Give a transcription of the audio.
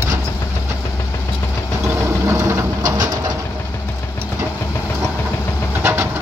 (no speech)